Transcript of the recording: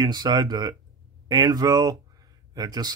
Inside the anvil, and it just